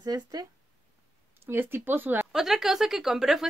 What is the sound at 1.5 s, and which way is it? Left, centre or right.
Speech, right.